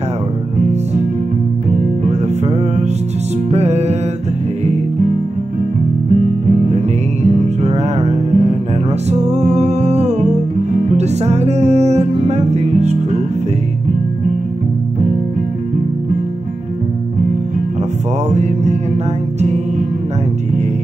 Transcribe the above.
Cowards who were the first to spread the hate. Their names were Aaron and Russell, who decided Matthew's cruel fate. On a fall evening in 1998.